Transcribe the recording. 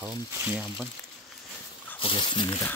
다음 층에 한번 가보겠습니다.